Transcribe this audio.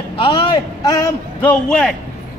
I am the way.